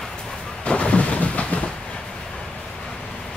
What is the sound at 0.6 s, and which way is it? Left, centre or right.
Thunder, left.